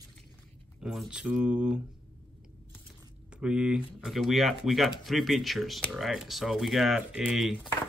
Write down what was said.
1, 2, 3. Okay, we got three pictures. All right, so we got a